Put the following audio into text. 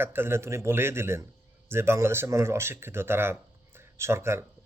সাক্ষাৎকার দিলেন, তিনি বলেই দিলেন যে বাংলাদেশের মানুষ অশিক্ষিত, তারা সরকার।